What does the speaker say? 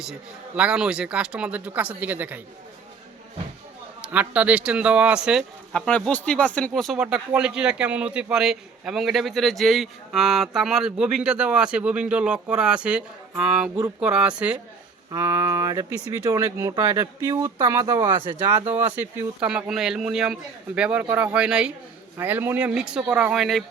লাগানো হয়েছে। কাস্টমারদের একটু কাছের দিকে দেখাই। 8টা রেস্টুরেন্ট দেওয়া আছে। আপনারা বুঝতেই পারছেন ক্রসওভারটা কোয়ালিটিটা কেমন হতে পারে। এবং এটার ভিতরে যেই তামার ববিংটা দেওয়া আছে, ববিংটা লক করা আছে, গ্রুপ করা আছে। এটা পিসিবিটা অনেক মোটা, এটা পিওর তামা দেওয়া আছে, যা দেওয়া আছে পিওর তামা, কোনো অ্যালুমিনিয়াম ব্যবহার করা হয় নাই, অ্যালুমিনিয়াম মিক্সও করা হয় নাই।